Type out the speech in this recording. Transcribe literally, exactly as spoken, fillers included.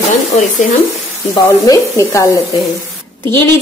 Done. और इसे हम बाउल में निकाल लेते हैं। तो ये लीजिए।